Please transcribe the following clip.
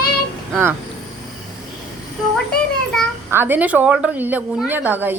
ആ, അതിന് ഷോൾഡർ ഇല്ല, കുഞ്ഞതാ കൈ.